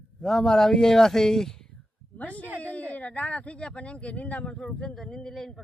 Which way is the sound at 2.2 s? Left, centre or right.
Centre.